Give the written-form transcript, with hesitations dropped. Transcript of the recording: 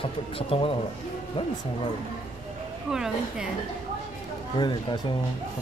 固まらほら。なんでそうなるの？ほら見て。これね、会社の。